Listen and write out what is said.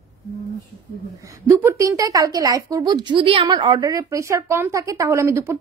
দুপুর 3টায় কালকে লাইভ করব। যদি আমার অর্ডারের প্রেশার কম থাকে তাহলে আমি দুপুর